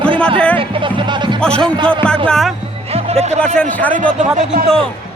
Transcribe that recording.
মাঠে অসংখ্য পাগলা দেখতে পাচ্ছেন, সারিবদ্ধভাবে কিন্তু।